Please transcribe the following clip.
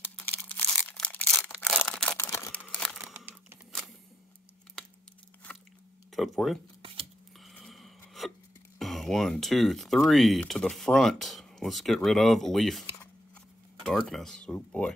Code for you. 1, 2, 3 to the front. Let's get rid of Leaf. Darkness. Oh boy.